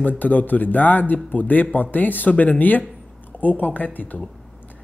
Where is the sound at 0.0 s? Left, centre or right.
Left.